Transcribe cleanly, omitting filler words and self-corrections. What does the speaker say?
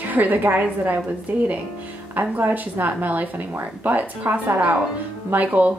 The guys that I was dating. I'm glad she's not in my life anymore. But to cross that out, Michael,